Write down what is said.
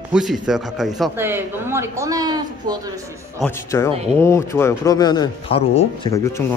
볼 수 있어요, 가까이서? 네, 몇 마리 꺼내서 보여드릴 수 있어요. 아, 진짜요? 네. 오, 좋아요. 그러면은 바로 제가 요청.